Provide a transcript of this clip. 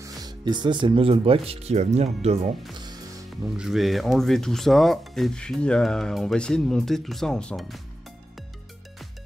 Et ça, c'est le muzzle brake qui va venir devant. Donc je vais enlever tout ça et puis on va essayer de monter tout ça ensemble.